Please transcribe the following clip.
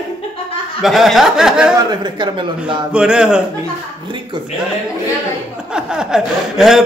Este es para refrescarme los labios. Por eso. Mis ricos. Es el